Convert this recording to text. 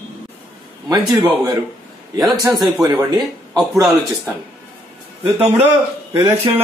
మంచిది బాబు గారు, ఎలక్షన్స్ అయిపోనివ్వండి, అప్పుడు ఆలోచిస్తాను. తమ్ముడు, ఎలక్షన్.